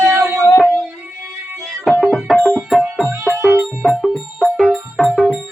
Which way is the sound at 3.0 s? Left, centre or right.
Right.